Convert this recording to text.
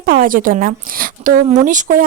পাওয়া যেত না। তো মুনিশ করে।